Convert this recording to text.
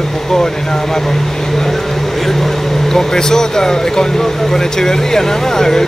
Empujones nada más con Pezzotta, con Echeverría nada más.